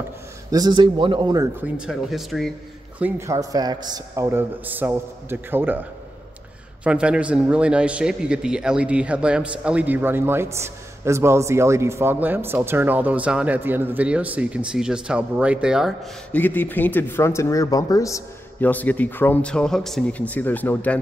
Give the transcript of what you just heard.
This is a one owner, clean title history, clean Carfax out of South Dakota. Front fender's in really nice shape. You get the LED headlamps, LED running lights, as well as the LED fog lamps. I'll turn all those on at the end of the video so you can see just how bright they are. You get the painted front and rear bumpers. You also get the chrome tow hooks, and you can see there's no dents.